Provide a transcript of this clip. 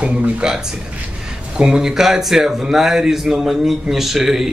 Комунікація. Комунікація в найрізноманітнішій.